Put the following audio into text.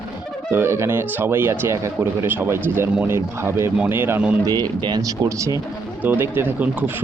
তো এখানে সবাই আছে, এক এক করে করে সবাই যে যার মনের ভাবে মনের আনন্দে ড্যান্স করছে। তো দেখতে থাকুন, খুব।